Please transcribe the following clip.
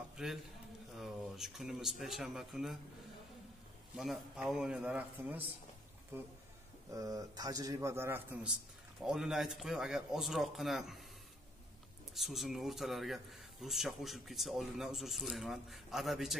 Aprel, kunimiz payshanba kuni. Mana pavloniya daraxtimiz, bu tajriba daraxtimiz. Oldin aytib qo'yay, agar ozroqgina so'zimni o'rtalariga ruscha qo'shilib ketsa, oldindan uzr so'rayman. Adabiycha.